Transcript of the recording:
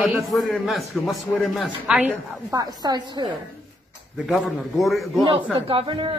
Are not wearing a mask. You must wear a mask. Okay? Says who? The governor. Go outside. The governor.